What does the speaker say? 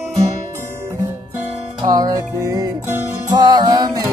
Parati Parami.